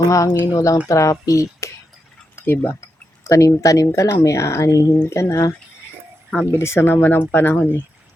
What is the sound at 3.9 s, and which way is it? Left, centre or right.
Speech, left.